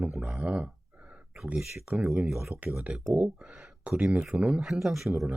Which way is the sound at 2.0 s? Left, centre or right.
Centre.